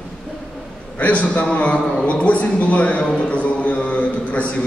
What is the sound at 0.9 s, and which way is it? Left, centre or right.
A man's voice, left.